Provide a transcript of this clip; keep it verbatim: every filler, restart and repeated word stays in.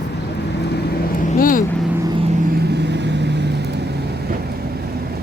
Hmm.